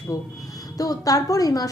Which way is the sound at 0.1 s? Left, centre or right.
Left.